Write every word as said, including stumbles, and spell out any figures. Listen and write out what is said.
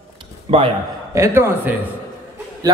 Vaya, entonces.